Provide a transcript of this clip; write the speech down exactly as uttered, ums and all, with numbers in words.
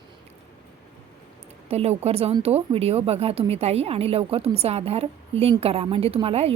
तर लवकर जाऊन तो व्हिडिओ बघा तुम्ही ताई आणि लवकर तुमचा आधार लिंक करा, म्हणजे तुम्हाला.